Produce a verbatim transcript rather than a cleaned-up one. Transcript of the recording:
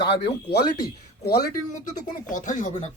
এবং কোয়ালিটি, কোয়ালিটির মধ্যে তো কোনো কথাই হবে না।